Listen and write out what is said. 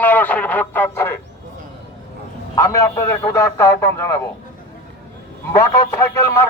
আনারসের ভোট চাচ্ছে। আমি আপনাদেরকে উদারত আহ্বান জানাবো, মোটর সাইকেল।